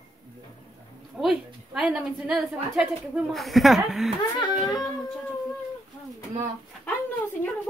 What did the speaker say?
Uy, ay, anda mencionando a esa muchacha que fuimos a visitar. Sí, una muchacha que... No. Ay, no, señor.